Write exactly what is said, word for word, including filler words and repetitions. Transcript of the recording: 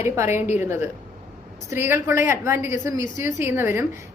പറയേണ്ടിയിരുന്നത്. സ്ത്രീകൾക്കുള്ള ഈ advantages misuse ചെയ്യുന്നവരും.